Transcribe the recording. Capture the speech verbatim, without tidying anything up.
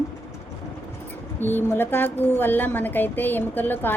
ఈ ములకాకు వల్ల మనకైతే ఎముకల్లో.